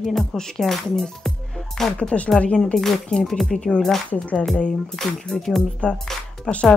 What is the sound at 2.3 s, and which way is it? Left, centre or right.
Speech, left.